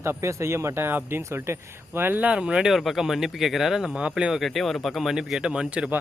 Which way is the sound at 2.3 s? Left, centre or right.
Centre.